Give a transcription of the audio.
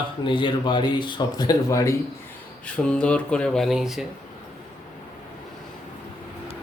নিজের বাড়ি, স্বপ্নের বাড়ি সুন্দর করে বানিয়েছে।